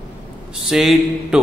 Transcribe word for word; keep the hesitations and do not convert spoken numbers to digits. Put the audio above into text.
Said to.